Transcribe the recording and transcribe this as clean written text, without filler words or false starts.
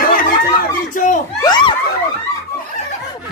Diretso lang, diretso!